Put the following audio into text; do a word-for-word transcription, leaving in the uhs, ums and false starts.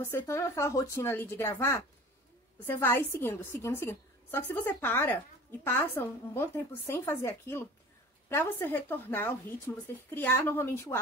Você tá naquela rotina ali de gravar, você vai seguindo, seguindo, seguindo. Só que se você para e passa um bom tempo sem fazer aquilo, pra você retornar ao ritmo, você tem que criar novamente o